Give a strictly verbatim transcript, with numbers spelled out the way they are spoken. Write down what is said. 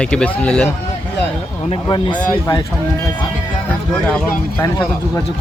ভাইকে বেছে নিলেন? অনেকবার নিচ্ছি, বাইক সন্ধান পাইছি, আবার তাদের সাথে যোগাযোগ।